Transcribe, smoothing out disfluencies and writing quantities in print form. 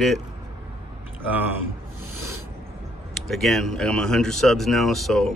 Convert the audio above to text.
It. Again, I'm 100 subs now, so